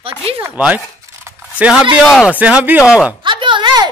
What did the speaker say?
Pode ir, João? Vai. Sem rabiola, sem rabiola. Rabiolê!